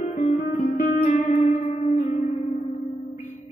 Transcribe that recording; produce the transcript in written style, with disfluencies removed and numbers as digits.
(no speech)